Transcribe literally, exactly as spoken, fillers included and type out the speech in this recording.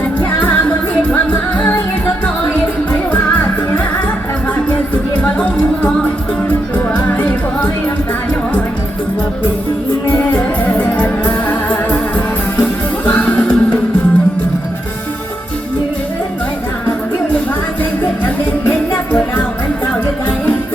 สัญญาบ่มีความหมายสักหน่อยไม่ว่าเสียแต่ว่าแค่สีบ่ลงหอย ตัวไอ้บอยน้ำตาย้อยว่าเป็นแน่ ตา ยืนลอยดาววิวยืนพาแสงขึ้นน้ำเด่นเห็นแล้วปวดดาวมันเจ้าอยู่ใจ